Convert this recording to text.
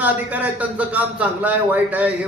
अधिकार आहे, त्यांचं काम चांगलं आहे, वाईट आहे हे.